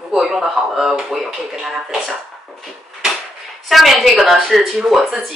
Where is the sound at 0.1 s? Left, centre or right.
Centre.